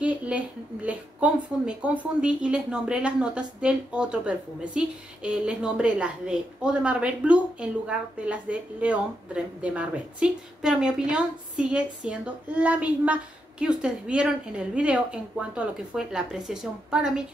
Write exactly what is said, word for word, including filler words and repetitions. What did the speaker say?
Que les, les confund, me confundí y les nombré las notas del otro perfume, ¿sí? Eh, les nombré las de Eau de Marvel Blue en lugar de las de León de Marvel, ¿sí? Pero mi opinión sigue siendo la misma que ustedes vieron en el video en cuanto a lo que fue la apreciación para mí.